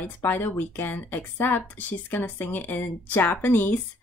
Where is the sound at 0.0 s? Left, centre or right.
Left.